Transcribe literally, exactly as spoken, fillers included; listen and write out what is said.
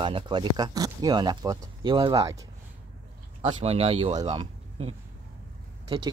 Kívánok, Vadika. Jó napot! Jól vagy? Azt mondja, hogy jól van. Hm. Kicsi.